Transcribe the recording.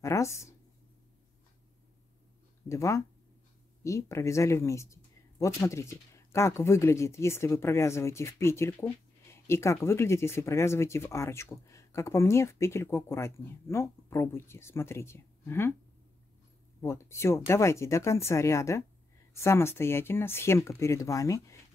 Раз, два и провязали вместе. Вот смотрите, как выглядит, если вы провязываете в петельку, и как выглядит, если провязываете в арочку. Как по мне, в петельку аккуратнее. Но пробуйте, смотрите. Угу. Вот, все, давайте до конца ряда самостоятельно. Схемка перед вами.